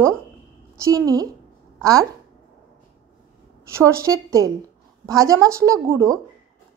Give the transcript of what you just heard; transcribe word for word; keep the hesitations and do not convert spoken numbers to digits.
চিনি আর সর্ষের তেল। ভাজা মশলা গুঁড়ো।